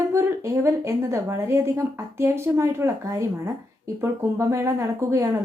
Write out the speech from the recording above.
ഇളമ്പൊരുൾ ഏവൽ എന്നത് വളരെയധികം അത്യാവശ്യമായിട്ടുള്ള കാര്യമാണ്. ഇപ്പോൾ കുംഭമേള നടക്കുകയാണല്ലോ.